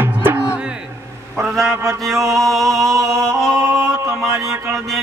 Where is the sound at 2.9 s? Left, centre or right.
Right.